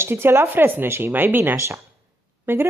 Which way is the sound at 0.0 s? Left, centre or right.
Right.